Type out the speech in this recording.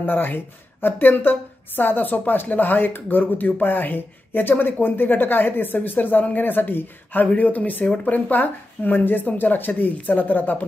आहे. अत्यंत साधा सोपा असलेला हा एक घरगुती उपाय आहे. याच्यामध्ये कोणते घटक आहेत हे सविस्तर जाणून घेण्यासाठी हा व्हिडिओ तुम्ही शेवटपर्यंत पहा, म्हणजेच तुमच्या लक्षात येईल. चला तर आता आपण